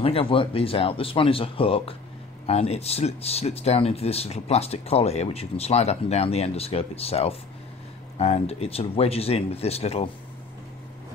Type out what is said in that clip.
I think I've worked these out. This one is a hook, and it slits down into this little plastic collar here, which you can slide up and down the endoscope itself, and it sort of wedges in with this little